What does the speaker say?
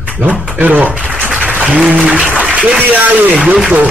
နော်။ အဲ့တော့ ဒီအိန္ဒိယရဲ့ရုပ်ပုံ